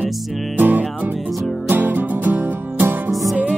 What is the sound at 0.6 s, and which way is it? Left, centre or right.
Music, right.